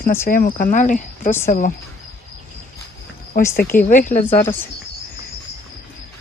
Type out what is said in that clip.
На своєму каналі про село. Ось такий вигляд зараз.